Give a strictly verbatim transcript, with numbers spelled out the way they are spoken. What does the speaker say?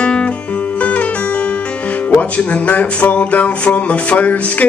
Watching the night fall down from the fire escape.